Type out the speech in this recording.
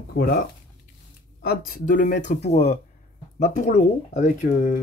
Voilà. Hâte de le mettre pour l'euro avec.